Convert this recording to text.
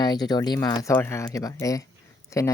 နာရီကျော်ကျော်လေးမှာဆော့ထားတာဖြစ်ပါတယ်။ 10။